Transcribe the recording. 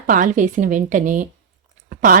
పాలు వేసిన వెంటనే పాలు.